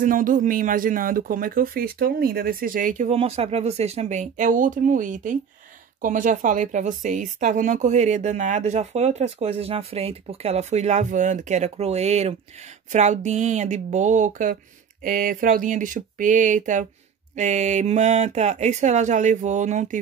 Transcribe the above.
Não dormi imaginando como é que eu fiz tão linda desse jeito. Eu vou mostrar pra vocês também. É o último item. Como eu já falei pra vocês, estava numa correria danada, já foi outras coisas na frente, porque ela foi lavando, que era croeiro, fraldinha de boca, fraldinha de chupeta, manta, isso ela já levou, não tive.